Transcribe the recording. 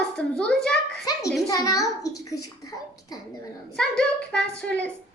Pastamız olacak. Sen de iki tane al, iki kaşık daha, iki tane de ben alayım. Sen dök, ben şöyle.